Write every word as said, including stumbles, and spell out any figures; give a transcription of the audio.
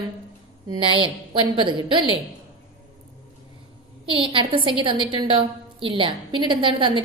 Nine, ഒൻപത് കിട്ടും അല്ലേ? ഇനി അടുത്ത സംഖ്യ തന്നിട്ടുണ്ടോ? ഇല്ല. പിന്നീട് എന്താണ് തന്നിരിക്കുന്നത്?